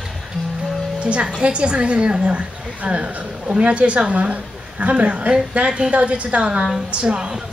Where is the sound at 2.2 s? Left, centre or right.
Right.